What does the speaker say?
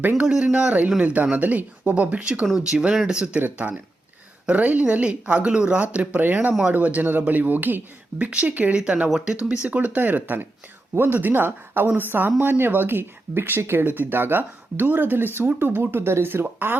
ಬೆಂಗಳೂರಿನ ರೈಲು ನಿಲ್ದಾಣದಲ್ಲಿ ಒಬ್ಬ ಭಿಕ್ಷುಕನು ಜೀವನ ನಡೆಸುತ್ತಿರುತ್ತಾನೆ. ರೈಲಿನಲ್ಲಿ ಹಗಲು ರಾತ್ರಿ ಪ್ರಯಾಣ ಮಾಡುವ ಜನರ ಬಳಿ ಹೋಗಿ ಭಿಕ್ಷೆ ಕೇಳಿ ತನ್ನ ಹೊಟ್ಟೆ ತುಂಬಿಸಿಕೊಳ್ಳುತ್ತಾ ಇರುತ್ತಾನೆ. ಒಂದು ದಿನ ಅವನು ಸಾಮಾನ್ಯವಾಗಿ ಭಿಕ್ಷೆ ಕೇಳುತ್ತಿದ್ದಾಗ ದೂರದಲ್ಲಿ ಸೂಟು ಬೂಟು ಧರಿಸಿರುವ ಆ